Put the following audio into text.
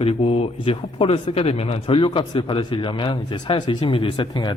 그리고 이제 후포를 쓰게 되면은 전류값을 받으시려면 이제 4에서 20mm 세팅해야.